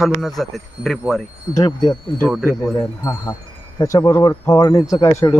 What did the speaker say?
खालूनच जातात ड्रिपवारे. ड्रिप देत, drip drip. केलेलं आहे. हां हां त्याच्याबरोबर फवारणीचं काय शेड्यूल?